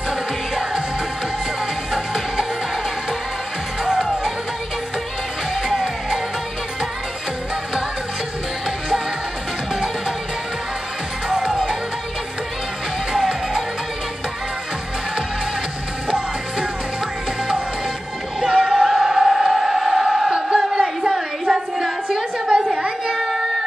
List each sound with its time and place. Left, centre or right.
0.1 s music: centre
1.9 s music: centre
3.8 s music: centre
5.5 s music: centre
11.2 s music: centre
18.5 s music: centre
20.3 s battle cry: right
21.1 s a sound: centre
22.8 s a sound: right